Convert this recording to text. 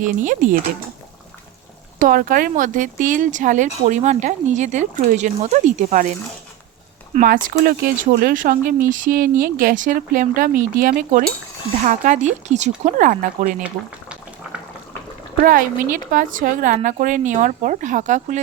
নিয়ে দিয়ে দেব। তরকারির মধ্যে তেল ঝালের পরিমাণটা নিজেদের প্রয়োজন মতো দিতে পারেন। মাছগুলোকে ঝোলের সঙ্গে মিশিয়ে নিয়ে গ্যাসের ফ্লেমটা মিডিয়ামে করে ঢাকা দিয়ে কিছুক্ষণ রান্না করে নেব। প্রায় মিনিট 5-6 রান্না করে নেওয়ার পর ঢাকা খুলে।